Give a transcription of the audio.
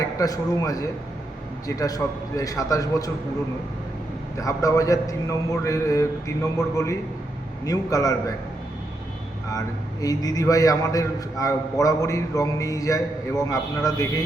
একটা শোরুম আছে যেটা সব 27 বছর পুরনো, হাবড়া বাজার 3 নম্বর গলি, new colour bag. আর এই দিদিভাই আমাদের বরাবরই রং নিয়ে যায় এবং আপনারা দেখেই।